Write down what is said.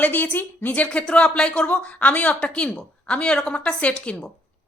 দিয়েছি, নিজের ক্ষেত্রেও অ্যাপ্লাই করব, আমিও একটা কিনবো, আমিও এরকম একটা সেট কিনবো।